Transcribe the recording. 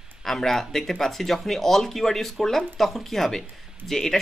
আমরা দেখতে পাচ্ছি যখনই all keyword use করলাম তখন কি হবে যে এটা।